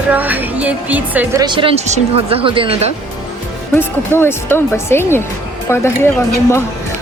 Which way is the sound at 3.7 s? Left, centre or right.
Centre.